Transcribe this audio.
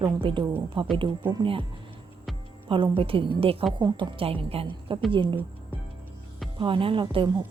ลงไปดู พอไปดูปุ๊บเนี่ย พอลงไปถึงเด็กเขาคงตกใจเหมือนกัน ก็ไปยืนดู พอนั้นเราเติม